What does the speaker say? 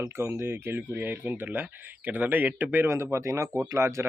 வாழ்க்கை வந்து கேள்விக்குறியாயிருக்குன்னு தெரில. கிட்டத்தட்ட 8 பேர் வந்து பார்த்திங்கன்னா கோர்ட்டில்.